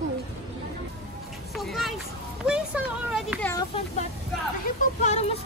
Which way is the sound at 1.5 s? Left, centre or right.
Centre.